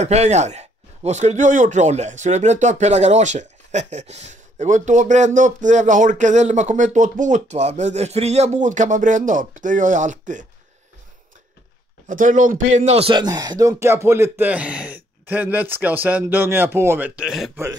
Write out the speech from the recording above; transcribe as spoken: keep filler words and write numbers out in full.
Pengar. Vad skulle du ha gjort, Rolle? Skulle du bränt upp hela garaget? Det går inte att bränna upp den jävla holken eller man kommer inte åt bot, va. Men fria bod kan man bränna upp. Det gör jag alltid. Jag tar en lång pinne och sen dunkar jag på lite tändvätska och sen dungar jag på, vet du.